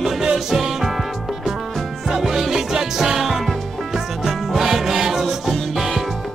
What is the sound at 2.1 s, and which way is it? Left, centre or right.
Music, centre.